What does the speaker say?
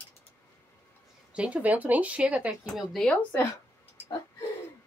Gente, o vento nem chega até aqui, meu Deus do céu.